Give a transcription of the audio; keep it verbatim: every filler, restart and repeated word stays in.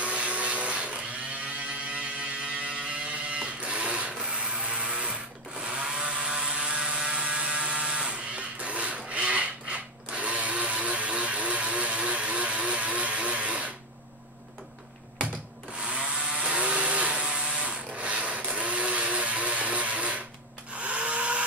(no speech)